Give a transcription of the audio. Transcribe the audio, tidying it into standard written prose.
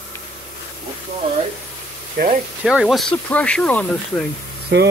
Looks all right. Okay. Terry, what's the pressure on this thing? So